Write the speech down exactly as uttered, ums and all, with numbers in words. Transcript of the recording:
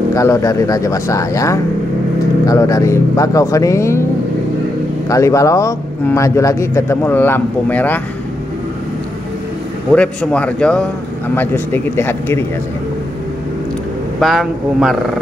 Kalau dari Rajabasa ya. Kalau dari Bakauheni, Kalibalok, maju lagi ketemu lampu merah Urip Sumoharjo, maju sedikit di hat kiri ya saya. Bang Umar.